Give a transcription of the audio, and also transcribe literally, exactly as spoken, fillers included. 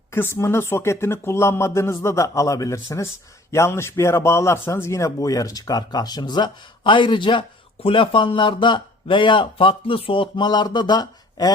Kısmını, soketini kullanmadığınızda da alabilirsiniz. Yanlış bir yere bağlarsanız yine bu uyarı çıkar karşınıza. Ayrıca kulefanlarda veya farklı soğutmalarda da.